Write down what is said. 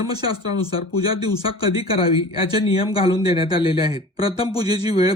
धर्मशास्त्रानुसार पूजा दिवसा कधी करावी याचे नियम घालून देण्यात आलेले आहेत. प्रथम पूजेची वेळ.